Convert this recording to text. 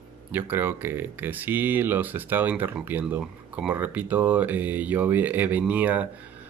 Yo creo que sí los he estado interrumpiendo. Como repito, yo venía.